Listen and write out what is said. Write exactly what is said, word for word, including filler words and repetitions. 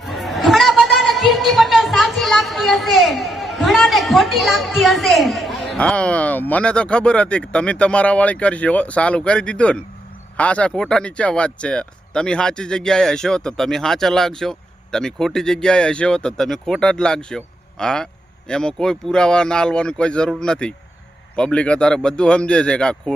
ઘણા બધાને કીર્તિ પટેલ સાચી લાગતી હશે, ઘણાને ખોટી લાગતી હશે. હા, મને તો ખબર હતી કે તમે તમારા વાળી કરશો. ચાલુ કરી દીધું ને. હાસા ખોટાની ક્યાં વાત છે? તમે સાચી જગ્યાએ હશો તો તમે સાચા લાગશો, તમે ખોટી જગ્યાએ હશો તો તમે ખોટા જ લાગશો. હા, એમાં કોઈ પુરાવા ના આલવાની કોઈ જરૂર નથી. પબ્લિક અત્યારે બધું સમજે છે કે આ.